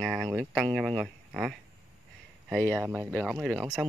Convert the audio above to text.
Nguyễn Tân nha mọi người. Đó. Thì mà đường ống này đường ống 60.